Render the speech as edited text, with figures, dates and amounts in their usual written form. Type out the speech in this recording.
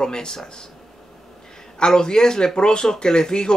Promesas. A los 10 leprosos que les dijo